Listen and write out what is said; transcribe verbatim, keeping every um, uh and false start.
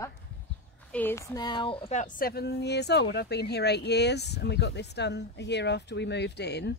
Is now about seven years old. I've been here eight years and we got this done a year after we moved in.